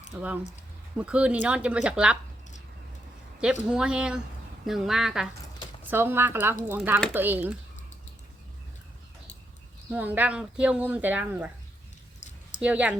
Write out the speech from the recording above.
ระวัง เมื่อคืนนี่นอนจนบ่อยากหลับ เจ็บหัวแฮง หนึ่งมากะ สองมากะละห่วงดังตัวเอง ห่วงดัง เที่ยวงุมแต่ดังว่ะ เที่ยวย่าน